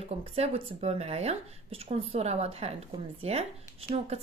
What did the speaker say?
لكم كتاب وتتبعوا معايا باش تكون الصورة واضحة عندكم مزيان. شنو.